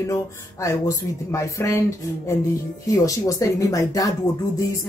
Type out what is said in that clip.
I was with my friend and he or she was telling me my dad will do this.